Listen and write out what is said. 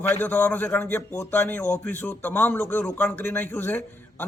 ફાયદો થવાનો છે, કારણ કે પોતાની ઓફિસો તમામ લોકોએ રોકાણ કરી નાખ્યું છે.